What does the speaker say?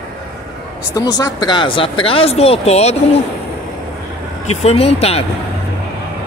Estamos atrás do autódromo que foi montado.